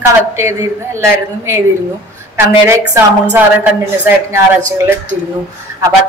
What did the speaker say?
Collect ചെയ്തിരുന്നു, എല്ലാവരും എഴുതിയിരുന്നു. അന്നേരം എക്സാമും സാറ് കണ്ടിന്യൂസ് ആയിട്ട് ഞായറാഴ്ചകളിൽ എടുത്തിരുന്നു. അപ്പൊ.